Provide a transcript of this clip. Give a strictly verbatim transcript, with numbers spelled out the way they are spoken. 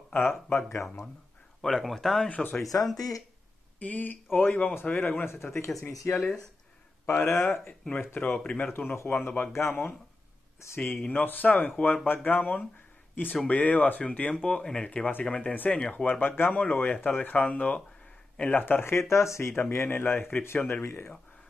A Backgammon. Hola, ¿cómo están? Yo soy Santi y hoy vamos a ver algunas estrategias iniciales para nuestro primer turno jugando Backgammon. Si no saben jugar Backgammon, hice un video hace un tiempo en el que básicamente enseño a jugar Backgammon. Lo voy a estar dejando en las tarjetas y también en la descripción del video.